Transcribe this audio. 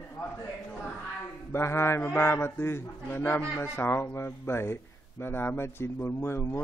32, 33, 34, 35, 36, 37, 38, 39, 40, 41.